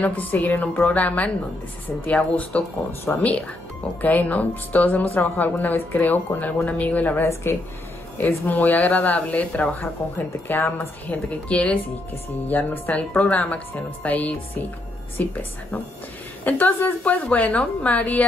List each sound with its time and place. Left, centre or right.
0.0 s a woman's voice: left
7.5 s a woman's voice: left
10.5 s a woman's voice: left
11.1 s a woman's voice: centre